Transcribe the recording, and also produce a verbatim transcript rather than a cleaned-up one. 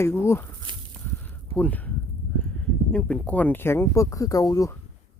อยู่ พุ่น ยังเป็นก้อนแข็งเปิกคือเก่าอยู่